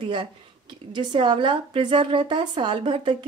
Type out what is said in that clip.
दिया है, जिससे आंवला प्रिजर्व रहता है साल भर तक।